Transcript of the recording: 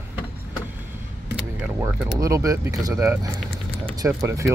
Maybe you got to work it a little bit because of that tip, but it feels